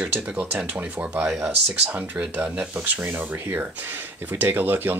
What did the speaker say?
Your typical 1024 by 600 netbook screen over here. If we take a look, you'll